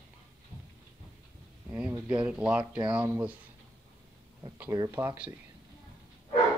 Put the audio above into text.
And we've got it locked down with a clear epoxy.